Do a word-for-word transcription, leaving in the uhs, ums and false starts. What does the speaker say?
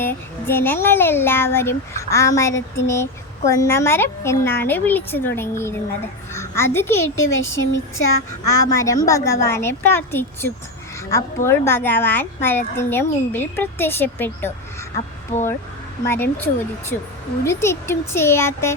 ജനങ്ങളെല്ലാവരും ആ മരത്തിനെ കൊന്നമരം എന്നാണ് വിളിച്ചു തുടങ്ങിയിരുന്നത്. അത് കേട്ട് വിഷമിച്ച ആ മരം ഭഗവാനെ പ്രാർത്ഥിച്ചു. അപ്പോൾ ഭഗവാൻ മരത്തിന്റെ മുമ്പിൽ പ്രത്യക്ഷപ്പെട്ടു. അപ്പോൾ മരം ചോദിച്ചു, ഒരു തെറ്റും ചെയ്യാത്ത.